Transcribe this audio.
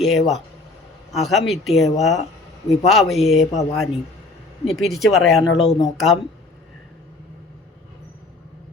ഏവ അഹമിത്യേവ വിഭാവയേ ഭവാനി. ഇനി പിരിച്ചു പറയാനുള്ളത് നോക്കാം.